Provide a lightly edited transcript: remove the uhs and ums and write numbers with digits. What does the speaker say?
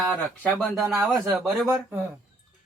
આ રક્ષાબંધન આવે છે, બરોબર? હા.